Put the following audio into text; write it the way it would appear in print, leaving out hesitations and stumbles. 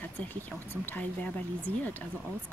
Tatsächlich auch zum Teil verbalisiert, also.